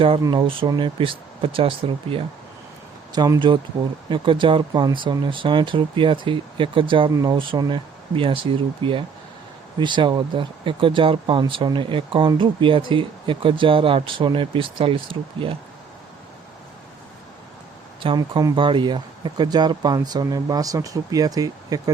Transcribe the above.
950 રૂપિયા. જામજોધપુર 1560 રૂપિયાથી 1982 રૂપિયા. વિસાવદર 1551 રૂપિયાથી 1845 રૂપિયા. જામખંભાળિયા 1562 રૂપિયાથી એક.